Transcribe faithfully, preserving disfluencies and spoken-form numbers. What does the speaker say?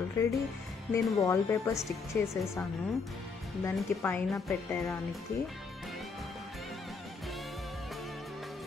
Already నేను wallpaper stick చేసేసాను దానికి పైన పెట్టేదానికి.